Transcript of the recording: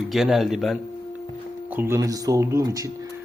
Genelde ben kullanıcısı olduğum için.